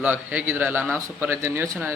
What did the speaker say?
Vlog. ಹೇಗಿದ್ರಲ್ಲ? ನಾವು super ಇದ್ದೀವಿ, ನೀವು ಚೆನ್ನಾಗಿ.